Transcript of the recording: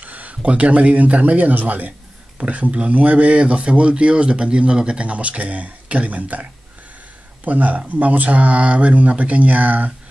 Cualquier medida intermedia nos vale. Por ejemplo, 9, 12 voltios, dependiendo de lo que tengamos que alimentar. Pues nada, vamos a ver una pequeña